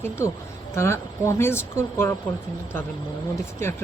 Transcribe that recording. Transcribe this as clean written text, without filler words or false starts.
কিন্তু তারা কম স্কোর করার পর কিন্তু তাদের মনের মধ্যে কিন্তু একটা।